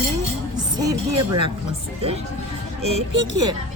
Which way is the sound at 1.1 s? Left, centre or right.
Right.